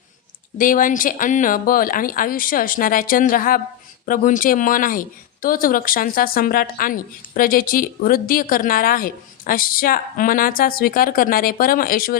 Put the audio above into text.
देवांचे अन्न, बल आणि आयुष्य असणारा चंद्र हा प्रभूंचे मन आहे. तोच वृक्षांचा सम्राट आणि प्रजेची वृद्धी करणारा आहे. अशा मनाचा स्वीकार करणारे परम ऐश्वर्य.